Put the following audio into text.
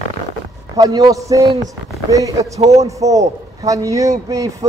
Can your sins be atoned for? Can you be